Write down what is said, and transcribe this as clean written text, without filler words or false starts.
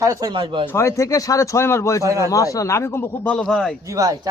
6.5 মাস বয়স। 6 থেকে 6.5 মাস বয়স। 6 মাস ভাই। মাশাআল্লাহ, নাভি কম্বল খুব ভালো ভাই। জি ভাই।